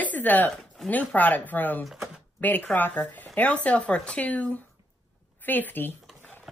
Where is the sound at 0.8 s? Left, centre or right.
Left.